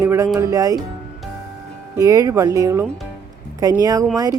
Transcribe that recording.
എന്നിവിടങ്ങളിലായി 7 പള്ളികളും കന്യാകുമാരി.